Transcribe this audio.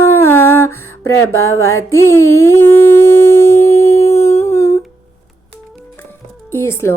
ప్రభవతి. ఈ